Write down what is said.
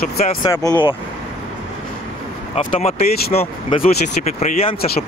Щоб це все було автоматично, без участі підприємця, щоб